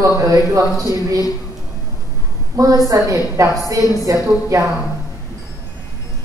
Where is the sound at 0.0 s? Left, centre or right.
Right.